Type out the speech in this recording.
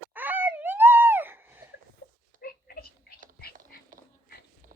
Aa, nine.